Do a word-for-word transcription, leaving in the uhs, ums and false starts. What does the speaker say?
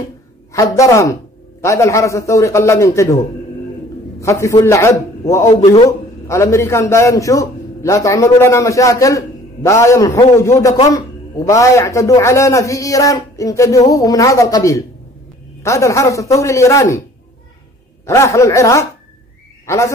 حذرهم قائد الحرس الثوري، قال لهم انتبهوا، خففوا اللعب وأوبهوا، الأمريكان بايمشوا، لا تعملوا لنا مشاكل، بايمحوا وجودكم وبايعتدوا علينا في إيران، انتبهوا. ومن هذا القبيل قائد الحرس الثوري الإيراني راح للعراق على.